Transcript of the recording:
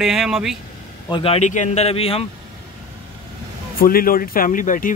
हैं हम अभी, और गाड़ी के अंदर अभी हम fully loaded family बैठी।